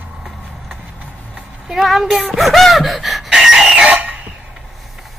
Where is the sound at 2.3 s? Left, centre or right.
Centre.